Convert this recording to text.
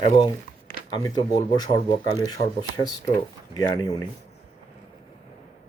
এবং আমি তো বলবো সর্বকালের সর্বশ্রেষ্ঠ জ্ঞানী উনি।